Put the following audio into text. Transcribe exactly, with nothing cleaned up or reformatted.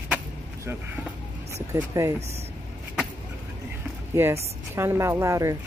Seven. It's a good pace. Yes, count them out louder.